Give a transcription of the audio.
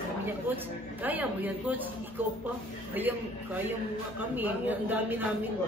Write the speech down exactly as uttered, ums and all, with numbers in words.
Sabi niya, "Coach, kaya mo yan, coach. Ikaw pa. Kaya, kaya mo nga kami. Ang dami namin."